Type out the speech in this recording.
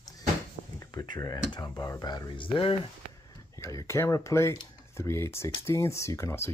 You can put your Anton Bauer batteries there. You got your camera plate, 3/8 16ths. You can also